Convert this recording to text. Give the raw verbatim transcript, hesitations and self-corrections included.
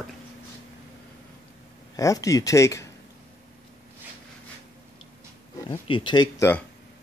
After you take after you take the